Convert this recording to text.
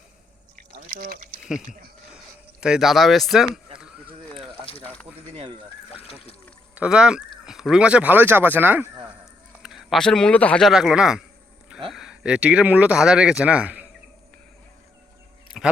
তাই দাদাও এসছেন। প্রতিদিনই আমি। দাদা, রুই মাছের ভালোই চাপ আছে না? পাশের মূল্য তো 1000 রাখলো না? এই টিকিটের মূল্য তো 1000 রেখেছে না?